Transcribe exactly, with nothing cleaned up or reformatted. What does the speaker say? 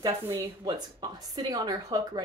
Definitely what's sitting on our hook ready.